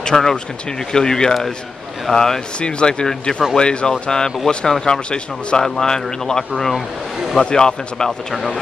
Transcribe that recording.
Turnovers continue to kill you guys. It seems like they're in different ways all the time, but what's kind of the conversation on the sideline or in the locker room about the offense, about the turnovers?